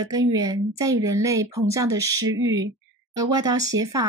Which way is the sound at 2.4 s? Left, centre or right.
Right.